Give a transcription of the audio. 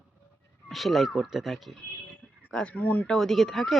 সেলাই করতে থাকি। কাজ মনটা ওদিকে থাকে।